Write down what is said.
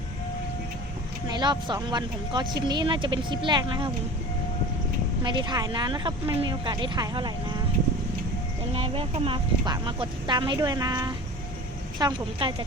ในรอบ2 วันผมก็คลิปนี้น่าจะเป็นคลิปแรกนะครับผม ไม่ได้ถ่ายนานนะครับ ไม่มีโอกาสได้ถ่ายเท่าไหร่นะ ยังไงแวะเข้ามาฝากมากดติดตามให้ด้วยนะ ช่องผมใกล้จะ